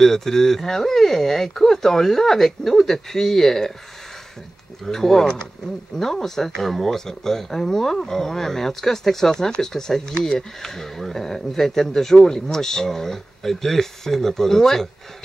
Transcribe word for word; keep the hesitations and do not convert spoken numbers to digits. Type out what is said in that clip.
Béatrice. Ah oui, écoute, on l'a avec nous depuis euh, Un trois... Non, ça... Un mois, certain. Un mois? ouais, Ah, ouais. Mais en tout cas, c'est extraordinaire puisque ça vit Ben ouais. euh, une vingtaine de jours, les mouches. Ah ouais. Et puis elle est fine, pas de Ouais. ça.